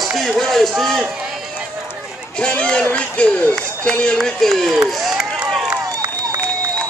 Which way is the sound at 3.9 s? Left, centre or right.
Centre.